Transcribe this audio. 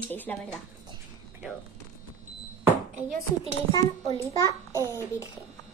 La verdad. Pero ellos utilizan oliva virgen.